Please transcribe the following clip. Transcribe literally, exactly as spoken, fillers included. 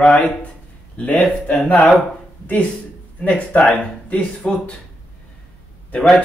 Right, left, and now this next time, this foot, the right.